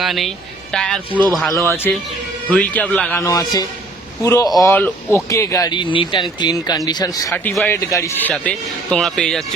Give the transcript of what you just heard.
নেই, টায়ার পুরো ভালো আছে, হুইল ক্যাপ লাগানো আছে, পুরো অল ওকে গাড়ি, neat and clean condition, certified গাড়ির সাথে তোমরা পেয়ে যাচ্ছ।